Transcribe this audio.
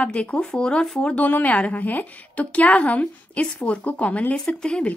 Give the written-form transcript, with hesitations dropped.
आप देखो 4 और 4 दोनों में आ रहा है, तो क्या हम इस 4 को कॉमन ले सकते हैं? बिल्कुल।